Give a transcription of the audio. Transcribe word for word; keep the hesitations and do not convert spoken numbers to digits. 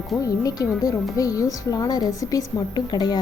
இன்றைக்கி வந்து ரொம்பவே யூஸ்ஃபுல்லான ரெசிபிஸ் மட்டும் கிடையாது.